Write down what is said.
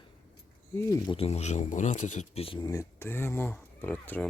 І будемо вже вбирати тут, підмітемо, протремо.